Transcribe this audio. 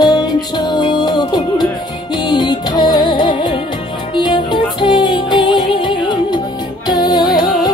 中一台有情。